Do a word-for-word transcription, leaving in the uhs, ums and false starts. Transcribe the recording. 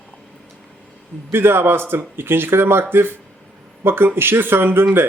Bir daha bastım. İkinci kademe aktif. Bakın, ışığı söndüğünde.